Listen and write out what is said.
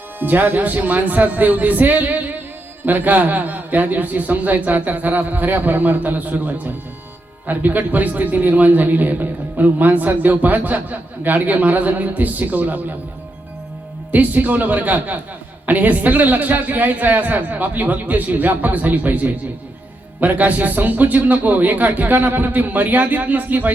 ज्या दिवशी माणसात देव दिसेल बर का, त्या दिवशी समजायचं आता खऱ्या परमार्थाला सुरुवात झाली. फार बिकट परिस्थिती निर्माण झालेली आहे बरं का. म्हणून माणसात देव पाहत जा. गाडगे महाराजांनी तेच शिकवलं आपल्याला, तेच शिकवलं बरं का. आणि हे सगळं लक्षात घ्यायचं आहे. असं आपली भक्ती अशी व्यापक झाली पाहिजे बरं का, अशी संकुचित नको, एका ठिकाणापुरती मर्यादित नसली पाहिजे.